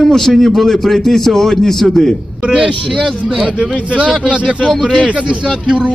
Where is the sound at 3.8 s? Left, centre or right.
Right.